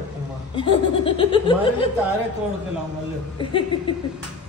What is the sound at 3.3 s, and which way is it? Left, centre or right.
Laughter, centre.